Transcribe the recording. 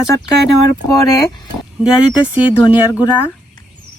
চটকায় নেওয়ার পরে দিয়ে দিতেছি ধনিয়ার গুঁড়া।